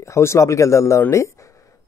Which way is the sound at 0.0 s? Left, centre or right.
Left.